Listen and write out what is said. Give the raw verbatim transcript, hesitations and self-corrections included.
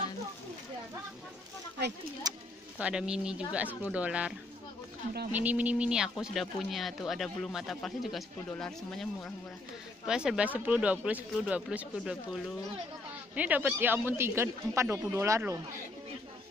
Tuh ada mini juga sepuluh dolar. Mini mini mini aku sudah punya. Tuh ada bulu mata palsu juga sepuluh dolar. Semuanya murah-murah. Pokoknya serba sepuluh, dua puluh, sepuluh, dua puluh, sepuluh, dua puluh. Ini dapat ya ampun tiga, empat, dua puluh dolar loh.